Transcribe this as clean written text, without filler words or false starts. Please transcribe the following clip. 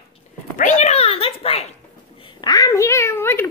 Bring it on, let's play. I'm here, we're gonna